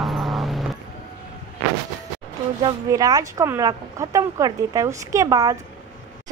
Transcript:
तो जब विराज कमला को ख़त्म कर देता है उसके बाद।